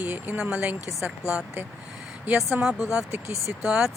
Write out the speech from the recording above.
І на маленькі зарплати. Я сама була в такій ситуації.